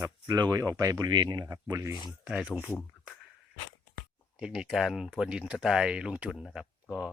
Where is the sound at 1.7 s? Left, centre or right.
Right.